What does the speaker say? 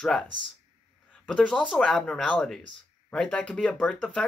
Stress. But there's also abnormalities, right? That can be a birth defect.